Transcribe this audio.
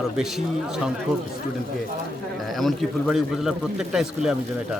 আরও বেশি সংখ্যক স্টুডেন্টকে, এমনকি ফুলবাড়ী উপজেলার প্রত্যেকটা স্কুলে আমি যেন এটা।